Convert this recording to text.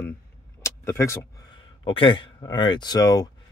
the Pixel. Okay, all right, so.